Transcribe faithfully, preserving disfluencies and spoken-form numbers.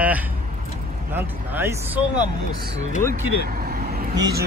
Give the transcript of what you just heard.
なんと内装がもうすごい綺麗。にじゅう。